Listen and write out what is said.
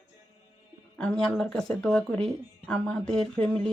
আমি আল্লাহর কাছে দোয়া করি আমাদের ফ্যামিলি।